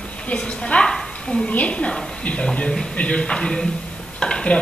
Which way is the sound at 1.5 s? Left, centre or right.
Left.